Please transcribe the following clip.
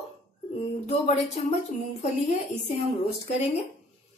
2 बड़े चम्मच मूंगफली है, इसे हम रोस्ट करेंगे।